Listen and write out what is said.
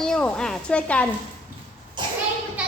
วช่วยกัน